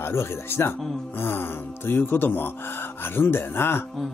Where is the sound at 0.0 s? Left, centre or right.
Left.